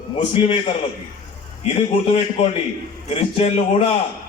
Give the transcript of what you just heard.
ముస్లిమేతరులకి. ఇది గుర్తుపెట్టుకోండి. క్రిస్టియన్లు కూడా.